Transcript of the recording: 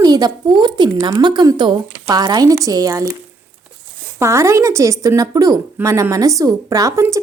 మీద పూర్తి నమ్మకంతో పారాయణ చేయాలి. పారాయణ చేస్తున్నప్పుడు మన మనసు ప్రాపంచిక